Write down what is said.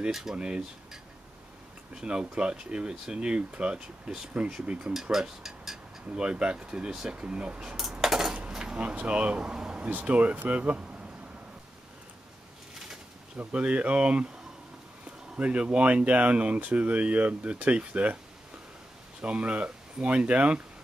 This one is, it's an old clutch. If it's a new clutch, the spring should be compressed all the way back to the second notch. Right, so I'll install it further. So I've got the arm ready to wind down onto the teeth there. So I'm going to wind down.